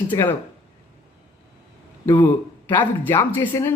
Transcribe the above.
నువ్వు traffic jam చేసేనే.